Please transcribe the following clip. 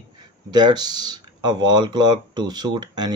That's a wall clock to suit any.